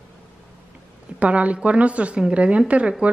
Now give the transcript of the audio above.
Y para licuar nuestros ingredientes, recuerden